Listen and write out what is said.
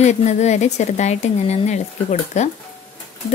വരുന്നത് വരെ ചെറുതായിട്ട് ഇങ്ങനെ ഒന്ന് ഇളക്കി കൊടുക്കുക. ഇത്